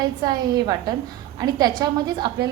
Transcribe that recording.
आहे हे वाटण आणि त्याच्यामध्येच आपल्याला.